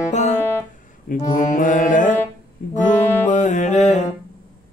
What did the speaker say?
पा घुमड़ घुमड़।